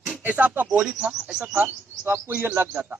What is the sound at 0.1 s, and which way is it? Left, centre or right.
Speech, centre.